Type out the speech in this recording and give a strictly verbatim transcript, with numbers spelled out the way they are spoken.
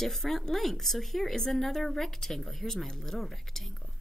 Different lengths. So here is another rectangle. Here's my little rectangle.